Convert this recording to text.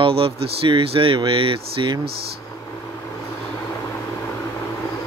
All love the series anyway, it seems.